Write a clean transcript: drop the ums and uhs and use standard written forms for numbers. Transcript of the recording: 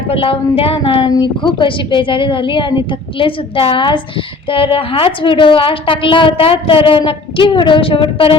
लावून द्या ना. आणि खूप अशी बेजारी झाली आणि थकलेसुद्धा आज. तर हाच व्हिडिओ आज टाकला होता, तर नक्की व्हिडिओ शेवटपर्यंत.